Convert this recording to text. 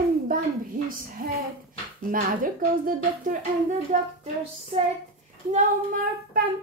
Bump his head. Mother calls the doctor and the doctor said, no more.